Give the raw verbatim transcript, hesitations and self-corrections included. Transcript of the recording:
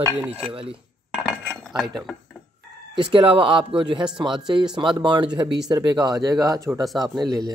और ये नीचे वाली आइटम। इसके अलावा आपको जो है समाध चाहिए, समाध बाण जो है बीस रुपये का आ जाएगा, छोटा सा आपने ले लेना।